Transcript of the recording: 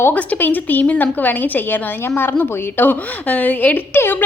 August 15 തീമിൽ നമുക്ക് വേണമെങ്കിൽ ചെയ്യാമായിരുന്നു. അത് ഞാൻ മറന്നുപോയി കേട്ടോ. എഡിറ്റ് ചെയ്യുമ്പോൾ.